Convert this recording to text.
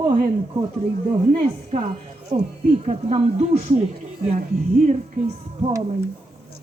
Оген, котрый до гнеска опікат нам душу, як гіркый спомин.